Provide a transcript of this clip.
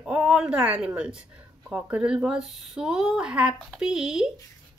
All the animals. Cockerel was so happy.